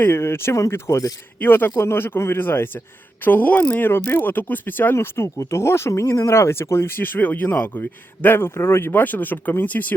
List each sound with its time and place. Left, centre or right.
0.0 s speech: left
1.4 s speech: left
3.8 s speech: left